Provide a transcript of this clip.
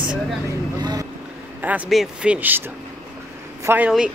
Has been finished. Finally.